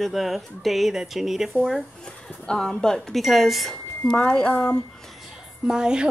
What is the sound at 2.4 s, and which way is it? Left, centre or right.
Speech, centre.